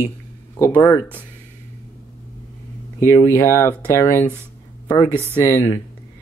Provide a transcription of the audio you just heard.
Gobert. Here we have Terrance Ferguson.